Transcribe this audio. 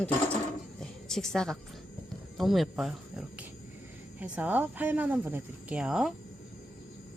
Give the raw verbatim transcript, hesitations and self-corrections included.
있죠? 네, 직사각분. 너무 예뻐요. 이렇게 해서 팔만 원 보내드릴게요.